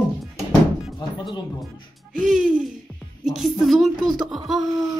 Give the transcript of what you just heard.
Fatma da zombi olmuş. Hii, İkisi de zombi oldu. Aa.